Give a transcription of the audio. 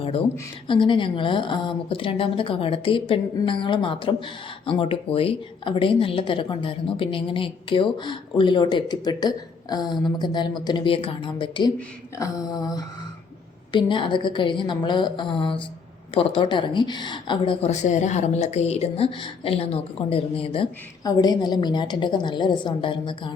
കവാടവും. അങ്ങനെ ഞങ്ങൾ 32-ാമത്തെ കവാടത്തിൽ പെണ്ണുങ്ങൾ മാത്രം അങ്ങോട്ട് പോയി. അവിടെയും നല്ല തിരക്കുണ്ടായിരുന്നു. പിന്നെ എങ്ങനെയൊക്കെയോ ഉള്ളിലോട്ട് എത്തിപ്പെട്ട് നമുക്കെന്തായാലും മുത്തുനബിയെ കാണാൻ പറ്റി. പിന്നെ അതൊക്കെ കഴിഞ്ഞ് നമ്മൾ പുറത്തോട്ടിറങ്ങി അവിടെ കുറച്ച് നേരം ഹറമിലൊക്കെ ഇരുന്ന് എല്ലാം നോക്കിക്കൊണ്ടിരുന്നത്. അവിടെ നല്ല മിനാറ്റിന്റെ ഒക്കെ നല്ല രസമുണ്ടായിരുന്നു കാണാൻ.